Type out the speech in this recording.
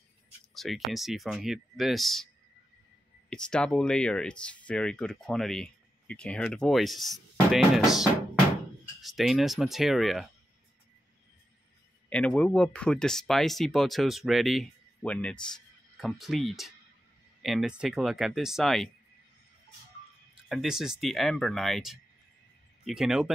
So you can see from here, this, it's double layer, it's very good quality. You can hear the voice, stainless material. And we will put the spicy bottles ready when it's complete. And let's take a look at this side. And this is the Ambronite. You can open.